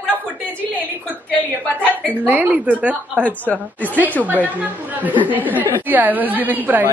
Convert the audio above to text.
पूरा फुटेज ही ले ली खुद के लिए, पता है? ले ली तो अच्छा, इसलिए चुप बैठी है। I was giving price.